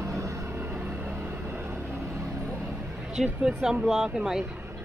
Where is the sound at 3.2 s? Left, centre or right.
Centre.